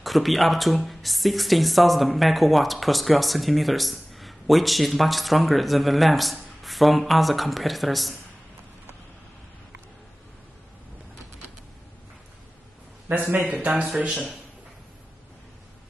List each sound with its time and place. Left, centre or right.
0.0 s speech: centre
13.1 s speech: right